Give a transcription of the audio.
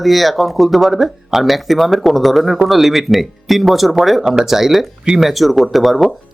দিয়ে অ্যাকাউন্ট খুলতে পারবে। আর ম্যাক্সিমামের কোনো ধরনের কোনো লিমিট নেই। 3 বছর পরে আমরা চাইলে প্রি ম্যাচিওর করতে পারবো।